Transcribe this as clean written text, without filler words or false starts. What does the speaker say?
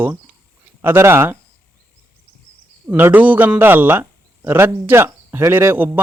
ಅದರ ನಡುಗಂದ ಅಲ್ಲ, ರಜ್ಜ ಹೇಳಿರೆ ಒಬ್ಬ.